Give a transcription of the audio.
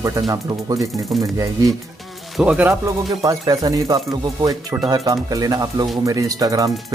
Button आप लोगों को देखने को मिल जाएगी। तो अगर आप लोगों के पास पैसा नहीं है तो आप लोगों को एक छोटा सा काम कर लेना, आप लोगों को मेरे इंस्टाग्राम।